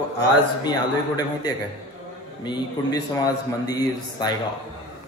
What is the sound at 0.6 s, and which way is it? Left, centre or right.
Speech, centre.